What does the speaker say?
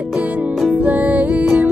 In flame.